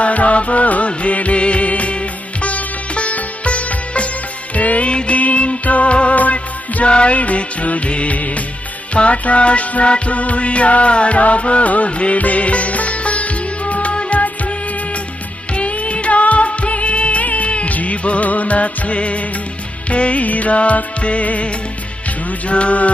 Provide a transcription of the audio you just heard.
অবহেলে। এই দিন তোর যায় রে চলে, কাটাস না তুই আর অবহেলে। জীবন আছে এই রক্তে, জীবন আছে এই রক্তে, সুযোগ।